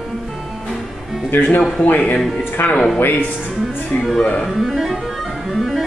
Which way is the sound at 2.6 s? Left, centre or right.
Left.